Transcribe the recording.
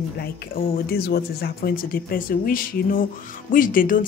Like, oh, this is what is happening to the person, which, you know, which they don't.